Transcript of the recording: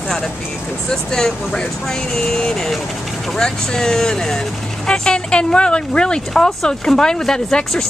How to be consistent with your training and correction and really also combined with that is exercise.